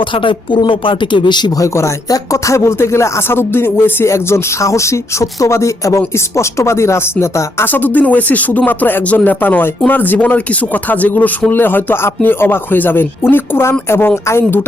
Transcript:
কথাটাই পুরনো পার্টিকে বেশি ভয় করায়। এক কথায় বলতে গেলে আসাদুদ্দিন ওয়েসি একজন সাহসী, সত্যবাদী এবং স্পষ্টবাদী রাজনেতা। আসাদুদ্দিন ওয়েসি শুধুমাত্র একজন নেতা নয়, উনার জীবনের কিছু কথা যেগুলো শুনলে হয়তো আপনি অবাক হয়ে যাবেন। উনি কোরআন এবং আইন দুটা।